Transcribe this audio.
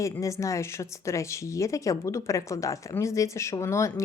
Не знаю, що це, до речі, є таке, буду перекладати. Мені здається, що воно.